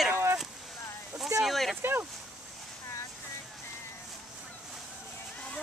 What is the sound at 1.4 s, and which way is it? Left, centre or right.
Speech, centre.